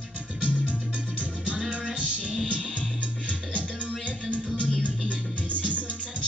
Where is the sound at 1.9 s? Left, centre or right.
Right.